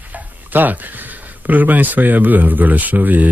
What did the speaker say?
Tak. Proszę Państwa, ja byłem w Goleszowie.